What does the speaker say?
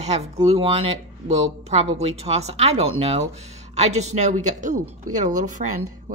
Have glue on it. We'll probably toss. I don't know. I just know we got, ooh, we got a little friend.